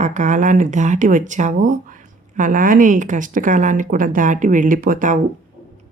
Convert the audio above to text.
ఆ కాలాన్ని దాటి వచ్చావో అలానే ఈ కష్టకాలాన్ని కూడా దాటి వెళ్ళిపోతావు.